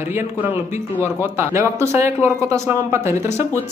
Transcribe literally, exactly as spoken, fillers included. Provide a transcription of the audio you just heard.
Harian kurang lebih keluar kota. Nah, waktu saya keluar kota selama empat hari tersebut,